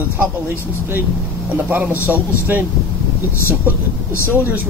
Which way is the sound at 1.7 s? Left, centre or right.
Right.